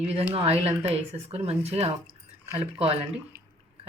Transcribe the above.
ఈ విధంగా ఆయిల్ అంతా వేసేసుకొని మంచిగా కలుపుకోవాలండి.